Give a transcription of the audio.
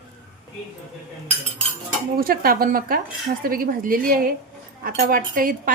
बघू शकता आपण मका मस्तपैकी भाजलेली आहे. आता वाटतं.